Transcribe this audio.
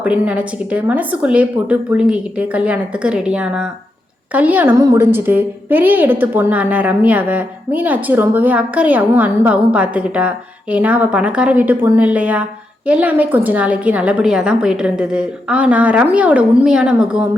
அப்படின்னு நினச்சிக்கிட்டு மனசுக்குள்ளேயே போட்டு புழுங்கிக்கிட்டு கல்யாணத்துக்கு ரெடியானா. கல்யாணமும் முடிஞ்சுது. பெரிய இடத்து பொண்ணான ரம்யாவை மீனாட்சி ரொம்பவே அக்கறையாகவும் அன்பாகவும் பார்த்துக்கிட்டா. ஏன்னா அவள் பணக்கார வீட்டு பொண்ணு இல்லையா. எல்லாமே கொஞ்ச நாளைக்கு நல்லபடியாக தான் போயிட்டு இருந்தது. ஆனால் ரம்யாவோட உண்மையான முகம்.